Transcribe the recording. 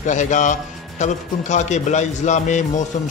रहेगा। खैबर पख्तूनख्वा के बलाई ज़िला में मौसम।